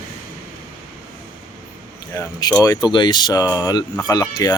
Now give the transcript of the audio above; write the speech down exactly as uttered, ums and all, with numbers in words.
Yan. So ito guys, uh, nakalock yan.